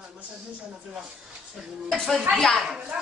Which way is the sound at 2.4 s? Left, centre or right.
Centre.